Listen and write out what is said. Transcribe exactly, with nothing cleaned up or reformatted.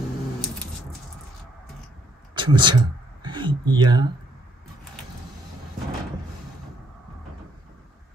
ちゃまちゃん、いや。